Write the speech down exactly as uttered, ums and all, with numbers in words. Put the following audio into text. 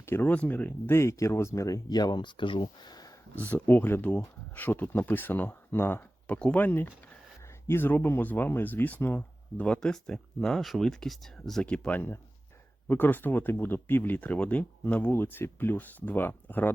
Розміри. Деякі розміри я вам скажу з огляду, що тут написано на пакуванні. І зробимо з вами, звісно, два тести на швидкість закипання. Використовувати буду пів літри води, на вулиці плюс два градуси.